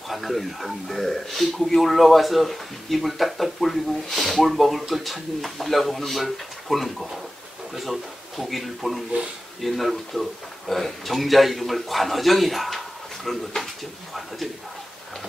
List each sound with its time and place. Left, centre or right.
0.1 s speech: centre